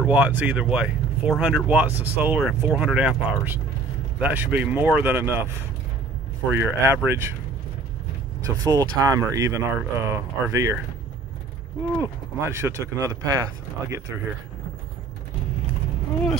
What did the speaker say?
Watts either way. 400 watts of solar and 400 amp hours. That should be more than enough for your average to full timer, even RVer. Ooh, I might have should have took another path. I'll get through here. Oh,